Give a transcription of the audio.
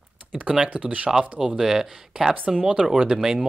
It connected to the shaft of the capstan motor or the main